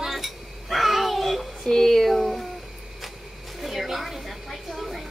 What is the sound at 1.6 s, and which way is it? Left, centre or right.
Music, centre.